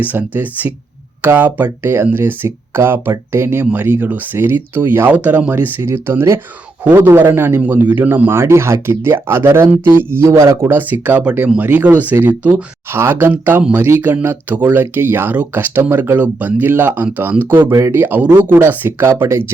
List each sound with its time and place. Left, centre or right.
0.0 s speech: right
5.8 s speech: right
6.8 s speech: right
7.3 s speech: right
8.3 s speech: right
10.3 s speech: right
10.6 s speech: right
12.9 s speech: right
19.0 s speech: right